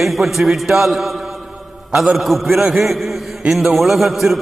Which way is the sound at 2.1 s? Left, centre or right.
Centre.